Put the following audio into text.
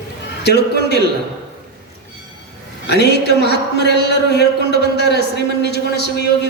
ತಿಳ್ಕೊಂಡಿಲ್ಲ. ಅನೇಕ ಮಹಾತ್ಮರೆಲ್ಲರೂ ಹೇಳ್ಕೊಂಡು ಬಂದಾರ. ಶ್ರೀಮನ್ ನಿಜಗುಣ ಶಿವಯೋಗಿ.